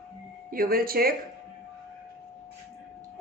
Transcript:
You will check.